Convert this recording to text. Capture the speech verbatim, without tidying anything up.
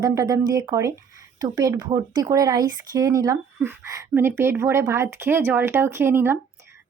টাদাম দিয়ে করে। তো পেট ভর্তি করে রাইস খেয়ে নিলাম, মানে পেট ভরে ভাত খেয়ে জলটাও খেয়ে নিলাম।